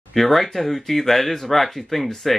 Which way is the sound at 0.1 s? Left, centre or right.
Centre.